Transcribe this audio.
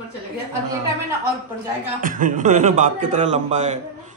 चले गए, अगले टाइम है ना और ऊपर जाएगा। बाप की तरह लंबा है।